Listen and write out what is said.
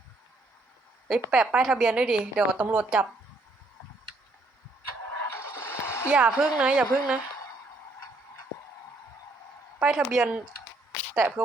เฮ้ยแปะป้ายทะเบียนด้วยดิ เดี๋ยวตำรวจจับ อย่าพึ่งนะ อย่าพึ่งนะ ป้ายทะเบียน แตะเพื่อ